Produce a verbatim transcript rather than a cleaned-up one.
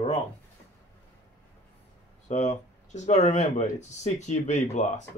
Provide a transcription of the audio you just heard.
Wrong. So just gotta remember, it's a C Q B blaster.